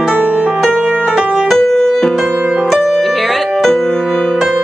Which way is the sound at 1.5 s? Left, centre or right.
Centre.